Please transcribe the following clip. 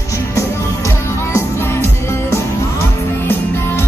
She put on dark glasses and long.